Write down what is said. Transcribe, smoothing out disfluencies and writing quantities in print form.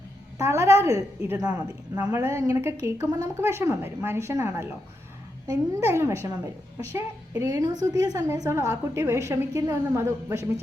തളരാതെ ഇരുന്നാൽ മതി. നമ്മൾ ഇങ്ങനെയൊക്കെ കേൾക്കുമ്പോൾ നമുക്ക് വിഷമം വരും, മനുഷ്യനാണല്ലോ, എന്തായാലും വിഷമം വരും. പക്ഷേ രേണു സുധിയെ സംബന്ധിച്ചോളം ആ കുട്ടി വിഷമിക്കുന്നൊന്നും അത് വിഷമിച്ച്.